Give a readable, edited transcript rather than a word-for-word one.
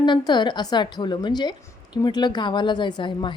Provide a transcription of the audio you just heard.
नंतर असं आठवलं म्हणजे की म्हटलं गावाला जायचं आहे.